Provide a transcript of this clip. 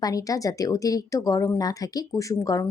পানিটা যাতে অতিরিক্ত গরম না থাকে, কুসুম গরম।